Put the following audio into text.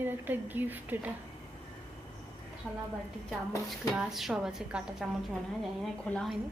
একটা গিফট, এটা থালা বাটি চামচ গ্লাস সব আছে, কাঁটা চামচ মনে হয়, জানি না, খোলা হয়নি।